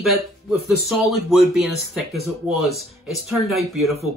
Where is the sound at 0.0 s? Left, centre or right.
Centre.